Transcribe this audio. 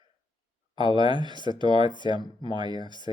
Але ситуація має все.